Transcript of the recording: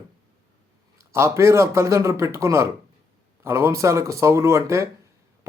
ఆ పేరు వాళ్ళ తల్లిదండ్రులు పెట్టుకున్నారు. వాళ్ళ వంశాలకు సౌలు అంటే.